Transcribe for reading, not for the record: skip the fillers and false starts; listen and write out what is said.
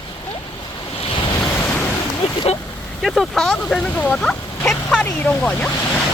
야, 저 닿아도 되는 거 맞아? 해파리 이런 거 아니야?